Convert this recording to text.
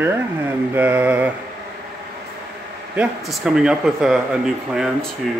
And yeah, just coming up with a new plan to